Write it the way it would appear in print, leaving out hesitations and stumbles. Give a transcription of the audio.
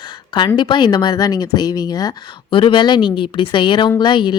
கண்டிப்பாக இந்த மாதிரி தான் நீங்கள் செய்வீங்க. ஒருவேளை நீங்கள் இப்படி செய்கிறவங்களா.